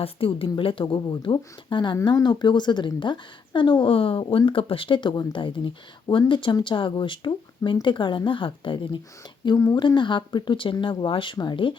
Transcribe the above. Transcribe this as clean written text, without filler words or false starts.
ಜಾಸ್ತಿ ಉದ್ದಿನಬೇಳೆ ತೊಗೋಬೋದು. ನಾನು ಅನ್ನವನ್ನು ಉಪಯೋಗಿಸೋದ್ರಿಂದ ನಾನು 1 ಕಪ್ ಅಷ್ಟೇ ತೊಗೊತಾ ಇದ್ದೀನಿ. 1 ಚಮಚ ಆಗುವಷ್ಟು ಮೆಂತೆಕಾಳನ್ನು ಹಾಕ್ತಾಯಿದ್ದೀನಿ. ಇವು ಮೂರನ್ನು ಹಾಕಿಬಿಟ್ಟು ಚೆನ್ನಾಗಿ ವಾಶ್ ಮಾಡಿ.